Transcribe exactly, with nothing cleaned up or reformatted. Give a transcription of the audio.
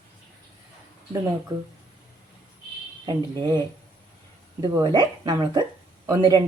ഇത് നോക്കൂ, കണ്ടില്ലേ? ഇതുപോലെ നമ്മൾക്ക് ഒന്ന് രണ്ട്.